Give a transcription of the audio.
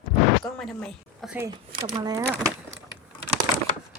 กล้องมาทำไม โอเค กลับมาแล้ว